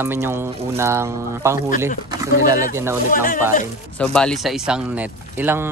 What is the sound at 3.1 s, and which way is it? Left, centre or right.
Speech, left.